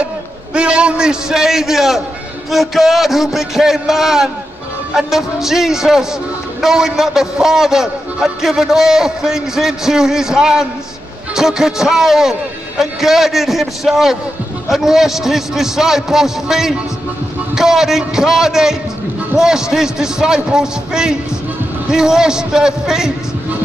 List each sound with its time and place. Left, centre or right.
0.6 s a man's voice: centre